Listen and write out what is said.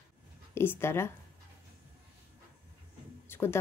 इस तरह इसको।